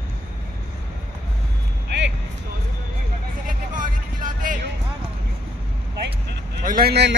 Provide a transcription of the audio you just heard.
भाई line line.